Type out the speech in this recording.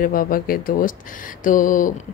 पापा के दोस्त। तो।